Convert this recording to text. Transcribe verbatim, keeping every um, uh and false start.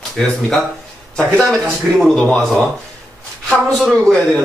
되셨습니까? 자, 그 다음에 다시 그림으로 넘어와서 함수를 구해야 되는.